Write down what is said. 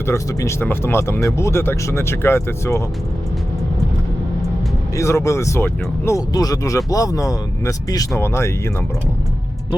Чотирьохступінчатим автоматом не буде, так що не чекайте цього. І зробили сотню. Ну, дуже-дуже плавно, неспішно вона її набрала. Ну,